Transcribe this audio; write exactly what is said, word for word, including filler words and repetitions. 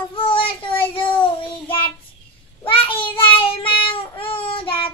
Nufusu zuwijat wa idzal mau'udatu.